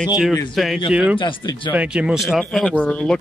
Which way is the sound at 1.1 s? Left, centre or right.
Centre.